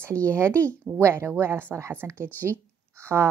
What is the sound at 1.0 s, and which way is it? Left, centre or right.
A woman's voice, right.